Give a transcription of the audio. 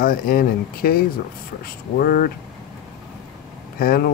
I, N, and K is our first word. Panel.